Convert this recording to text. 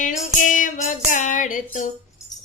એ વગાડતો.